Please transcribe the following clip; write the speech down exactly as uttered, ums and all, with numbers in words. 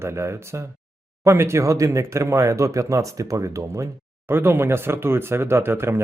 Видаляються. В пам'яті годинник тримає до п'ятнадцяти повідомлень. Повідомлення сортуються від дати отримання.